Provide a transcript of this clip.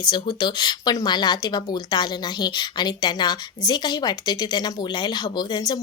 होतं, पण मला तेव्हा बोलता आलं नाही आणि त्यांना जे काही वाटतंय ते त्यांना बोलायला हवं. त्यांचं.